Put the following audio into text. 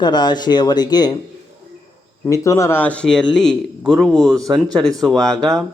ರಾಶಿಯವರಿಗೆ ಮಿಥುನ ರಾಶಿಯಲ್ಲಿ ಗುರುವು ಸಂಚರಿಸುವಾಗ.